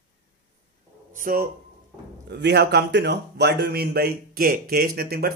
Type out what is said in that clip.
So we have come to know what do we mean by K. K is nothing but